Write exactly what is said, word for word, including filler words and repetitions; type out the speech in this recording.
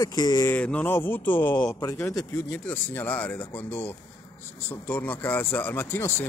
Che non ho avuto praticamente più niente da segnalare da quando so- torno a casa al mattino.